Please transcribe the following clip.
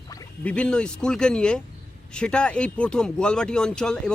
বিভিন্ন স্কুলকে নিয়ে, সেটা এই প্রথম গোয়ালবাটি অঞ্চল এবং।